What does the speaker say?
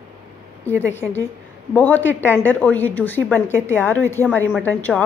ये देखें जी, बहुत ही टेंडर और ये जूसी बन के तैयार हुई थी हमारी मटन चॉप।